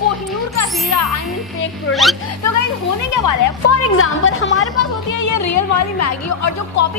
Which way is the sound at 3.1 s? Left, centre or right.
Left.